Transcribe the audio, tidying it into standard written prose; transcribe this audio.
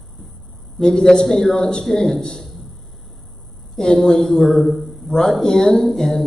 Maybe that's been your own experience. And when you were brought in and